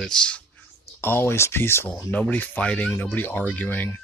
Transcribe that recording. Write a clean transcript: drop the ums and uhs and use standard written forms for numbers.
It's always peaceful. Nobody fighting, nobody arguing.